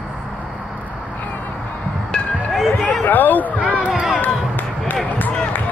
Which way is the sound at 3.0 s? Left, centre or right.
Left.